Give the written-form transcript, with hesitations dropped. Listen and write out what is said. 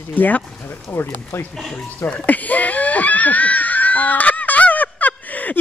Yep. Have it already in place before you start.